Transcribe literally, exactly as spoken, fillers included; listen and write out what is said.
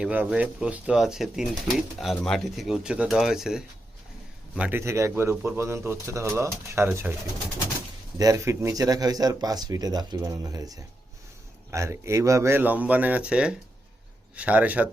এভাবে প্রস্থ আছে তিন ফিট, আর মাটি থেকে উচ্চতা দেওয়া হয়েছে, মাটি থেকে একবার উপর পর্যন্ত উচ্চতা হলো সাড়ে ছয় ফিট, দেড় ফিট নিচে রাখা হয়েছে আর পাঁচ ফিটে দাফরি বানানো হয়েছে। আর এইভাবে লম্বানে আছে সাড়ে সাত।